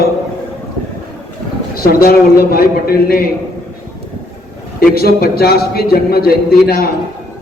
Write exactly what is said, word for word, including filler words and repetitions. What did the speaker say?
સરદાર વલ્લભભાઈ પટેલની એકસો પચાસમી જન્મ જયંતિના.